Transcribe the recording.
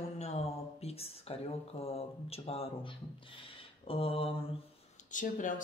Un pix, cariocă, ceva roșu. Ce vreau